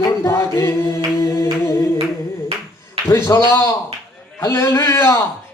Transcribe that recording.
മുൻപാകെ. Praise the Lord. Hallelujah.